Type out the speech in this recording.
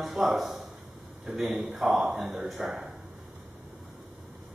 Close to being caught in their trap.